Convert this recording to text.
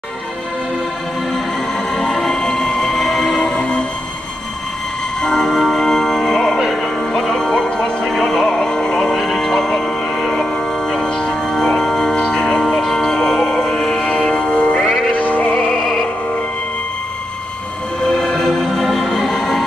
La vedetta del porto ha segnalato la venuta galea e a 50 ambasciatori. Questa.